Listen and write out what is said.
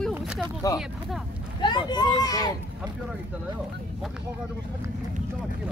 자, 저런 저 담벼락 있잖아요. 거기 서가지고 사진 찍으면 기가 막히게.